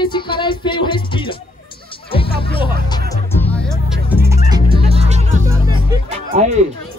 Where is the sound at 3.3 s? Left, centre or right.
Centre.